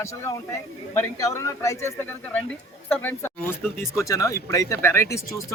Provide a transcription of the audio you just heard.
Special గా ఉంటాయి. మరి ఇంకెవరైనా ట్రై చేస్తే కనుక రండి సార్, రండి సార్. వస్తువులు తీసుకొచ్చాను. ఇప్పుడైతే వెరైటీస్ చూస్తూ.